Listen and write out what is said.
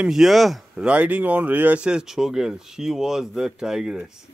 I'm here riding on Rinpoche Chogyal. She was the tigress.